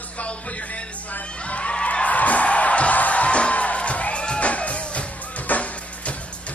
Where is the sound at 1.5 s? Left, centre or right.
Left.